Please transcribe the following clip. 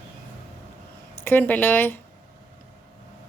ขึ้นไปเลย